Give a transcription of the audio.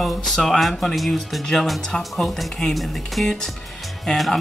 So I'm going to use the Gellan top coat that came in the kit, and I'm